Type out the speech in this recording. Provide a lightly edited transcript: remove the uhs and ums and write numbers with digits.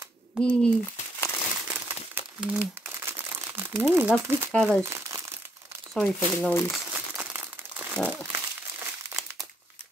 Yeah. Very lovely colours. Sorry for the noise. But